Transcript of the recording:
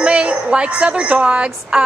Likes other dogs.